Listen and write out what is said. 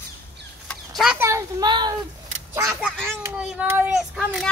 Chassa's mode! Chassa angry mode is coming.